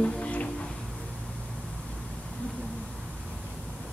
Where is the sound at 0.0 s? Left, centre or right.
Left.